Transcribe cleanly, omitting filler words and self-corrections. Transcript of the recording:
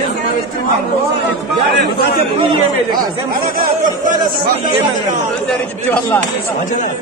Zaten bunu yiyemeyecekler. Sen bunu yiyemezler. Gitti vallahi.